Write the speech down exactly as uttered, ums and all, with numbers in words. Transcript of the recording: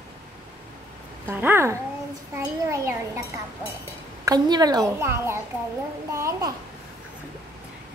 പറ. കഞ്ഞിവെള്ളം ഉണ്ടാക്കാൻ പോയി. കഞ്ഞിവെള്ളമോ? എല്ലാവർക്കും വേണ്ടേ?